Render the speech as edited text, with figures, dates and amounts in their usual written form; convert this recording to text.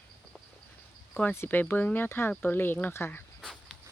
ก่อนสิไปเบิ่งแนวทางตัวเลขเนาะค่ะ